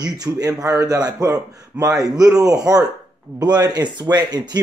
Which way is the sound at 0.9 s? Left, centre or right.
Right.